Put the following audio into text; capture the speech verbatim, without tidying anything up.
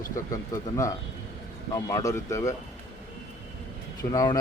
ತಕ್ಕಂಥದ್ದನ್ನು ನಾವು ಮಾಡೋರಿದ್ದೇವೆ. ಚುನಾವಣೆ.